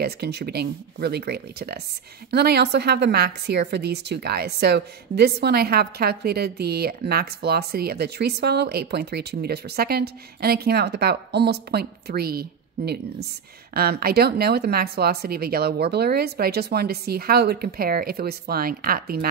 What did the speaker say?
Is contributing really greatly to this. And then I also have the max here for these two guys. So this one I have calculated the max velocity of the tree swallow, 8.32 meters per second, and it came out with about almost 0.3 newtons. I don't know what the max velocity of a yellow warbler is, but I just wanted to see how it would compare if it was flying at the